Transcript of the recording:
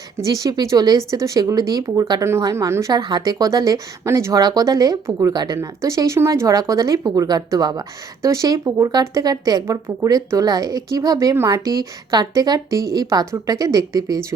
GCP চলে এসছে, তো সেগুলো দিয়েই পুকুর কাটানো হয়। মানুষ আর হাতে কোদালে মানে ঝরা কোদালে পুকুর কাটে না। তো সেই সময় ঝরা কোদালেই পুকুর কাটতো বাবা। তো সেই পুকুর কাটতে কাটতে একবার পুকুরের তলায় কীভাবে মাটি কাটতে কাটতেই এই পাথরটাকে দেখতে পেয়েছিল।